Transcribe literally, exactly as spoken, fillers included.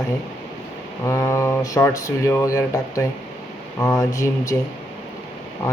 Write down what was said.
आहे. Shorts video वगैरे टाकतो आहे जिमचे.